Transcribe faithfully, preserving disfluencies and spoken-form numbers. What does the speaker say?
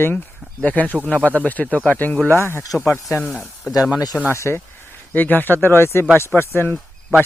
দেখেন শুকনা পাতা বেষ্টিত কাটিংগুলা একশো পার্সেন্ট জার্মানেশন আসে। এই ঘাসটাতে রয়েছে বাইশ পার্সেন্ট।